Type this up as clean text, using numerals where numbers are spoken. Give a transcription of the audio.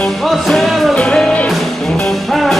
Oh, Sarah Lee.